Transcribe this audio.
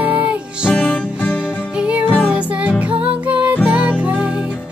He rose and conquered the grave.